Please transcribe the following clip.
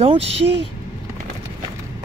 Don't she?